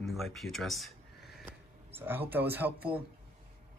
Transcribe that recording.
New IP address. So I hope that was helpful.